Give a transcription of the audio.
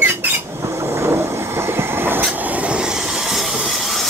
(no speech)